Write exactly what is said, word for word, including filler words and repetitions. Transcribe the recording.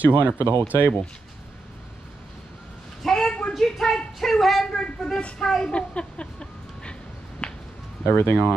two hundred for the whole table. Ted, would you take two hundred for this table? Everything on.